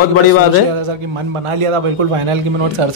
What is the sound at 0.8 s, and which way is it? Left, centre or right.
A man's voice, right.